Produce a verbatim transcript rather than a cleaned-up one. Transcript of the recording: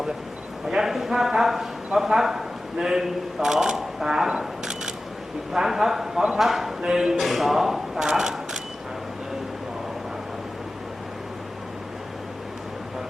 ขออนุญาตบันทึกภาพครับพร้อมครับหนึ่งสองสาม อีกครั้งครับพร้อมครับหนึ่งสองสาม หนึ่งสองสามครับ